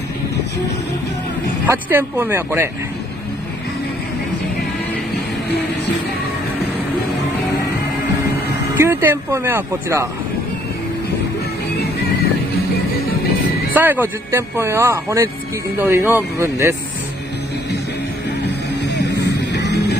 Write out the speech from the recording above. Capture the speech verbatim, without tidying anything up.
はち店舗目はこれ。きゅう店舗目はこちら。最後じゅう店舗目は骨付き鶏の部分です。